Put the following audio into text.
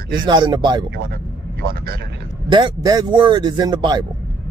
It's not in the Bible. You want to bet it is? That word is in the Bible.